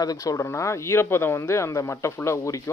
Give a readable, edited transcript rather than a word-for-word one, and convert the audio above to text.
அதுக்கு சொல்கிறேன்னா ஈரப்பதம் வந்து அந்த மட்டை ஃபுல்லாக ஊறிக்கும்.